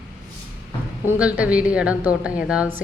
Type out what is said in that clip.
உங்கள்கிட்ட வீடு, இடம், தோட்டம் ஏதாவது.